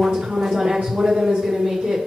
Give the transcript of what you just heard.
Want to comment on X, one of them is going to make it.